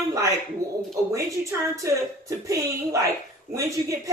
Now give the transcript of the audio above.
Like, when'd you turn to Ping? Like, when'd you get